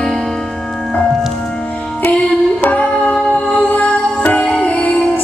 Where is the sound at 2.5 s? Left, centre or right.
Left.